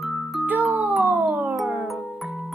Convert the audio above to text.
Dork.